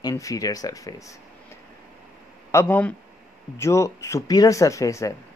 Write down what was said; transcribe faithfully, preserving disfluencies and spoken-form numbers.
Inferior surface. अब हम जो सुपीरियर सरफेस है।